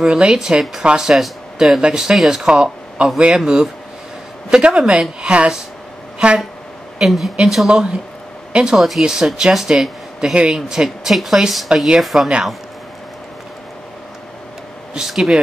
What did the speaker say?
Related process the legislators call a rare move. The government has had Intelliti suggested the hearing take place a year from now. Just give you